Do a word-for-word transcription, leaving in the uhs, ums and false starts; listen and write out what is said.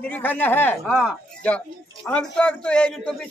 खाना है। हाँ। आग तो आग तो ये तो भी।